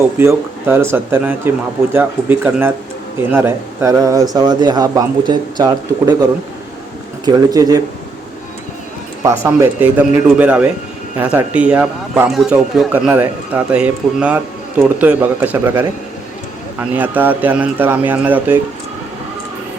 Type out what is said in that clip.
उपयोग तर सत्यनारायणाची महापूजा उभी करण्यात येणार आहे. तर सर्वात हा बांबूचे चार तुकडे करून केळीचे जे पासांबे आहेत ते एकदम नीट उभे राहावे ह्यासाठी या बांबूचा उपयोग करणार आहे. तर आता हे पूर्ण तोडतोय बघा कशा प्रकारे. आणि आता त्यानंतर आम्ही आणणार जातो एक.